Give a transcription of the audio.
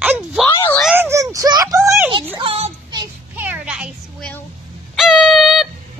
And violins and trampolines! It's called Fish Paradise, Will.